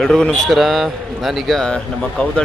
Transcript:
ಎಲ್ರಿಗೂ ನಮಸ್ಕಾರ. ನಾನೀಗ ನಮ್ಮ ಕೌದಳ್ಳಿ.